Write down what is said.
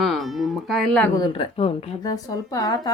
ಮುಖ ಎಲ್ಲ ಆಗೋದಿಲ್ರಿ. ಹ್ಞೂ. ಅದ ಸ್ವಲ್ಪ.